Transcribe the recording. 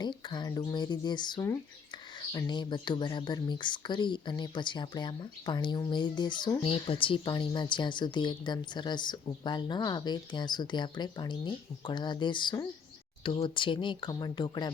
ખાંડ ઉમેરી દઈશું અને બધું બરાબર મિક્સ કરી અને પછી આપણે આમાં પાણી ઉમેરી દઈશું અને પછી પાણીમાં જ્યાં સુધી એકદમ સરસ ઉબાલ ન આવે ત્યાં સુધી આપણે પાણીને ઉકળવા દેશું. તો છે ને ખમણ ઢોકળા.